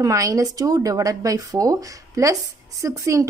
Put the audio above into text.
Minus 2 divided by 4 plus 6 into.